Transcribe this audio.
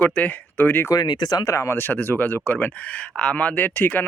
তৈরি করে নিতে চান তারা আমাদের সাথে যোগাযোগ করবেন। আমাদের ঠিকানা।